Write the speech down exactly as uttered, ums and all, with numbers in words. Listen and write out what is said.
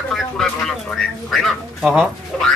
कुरा गर्न भने होइन। अह। अब।